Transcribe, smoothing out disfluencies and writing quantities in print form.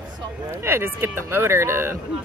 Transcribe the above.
Yeah, just get the motor to